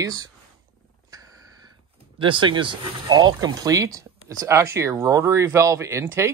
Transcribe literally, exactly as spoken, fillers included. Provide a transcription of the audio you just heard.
This thing is all complete. It's actually a rotary valve intake.